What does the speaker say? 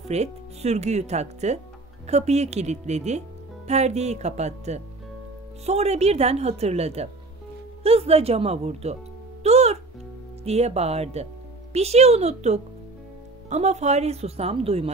Fred sürgüyü taktı, kapıyı kilitledi, perdeyi kapattı. Sonra birden hatırladı. Hızla cama vurdu. "Dur!" diye bağırdı. "Bir şey unuttuk." Ama fare susam duymadı.